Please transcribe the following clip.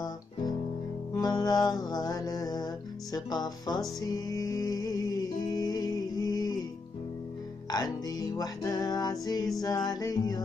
ما غالب c'est pas facile، عندي وحدة عزيزة عليا.